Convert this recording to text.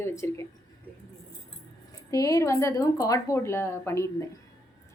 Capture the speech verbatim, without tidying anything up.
வச்சுருக்கேன். தேர் வந்து அதுவும் கார்ட்போர்டில் பண்ணியிருந்தேன்.